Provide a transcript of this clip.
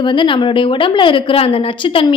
வந்து நம்மளுடைய உடம்புல இருக்கிற அந்த நச்சுத்தன்மை.